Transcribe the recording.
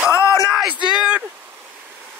Oh, nice, dude!